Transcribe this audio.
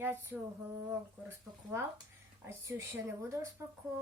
Я цю головоломку розпакував, а цю ще не буду розпаковувати.